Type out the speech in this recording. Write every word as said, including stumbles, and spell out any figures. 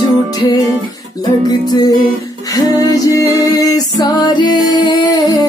झूठे लगते हैं ये सारे।